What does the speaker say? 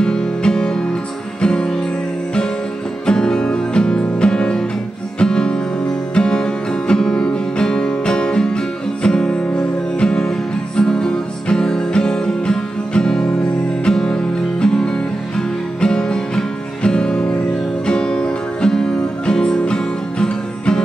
(no speech)